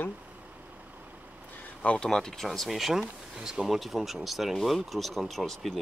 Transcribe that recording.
Automatic transmission. It's got multifunction steering wheel, cruise control, speed.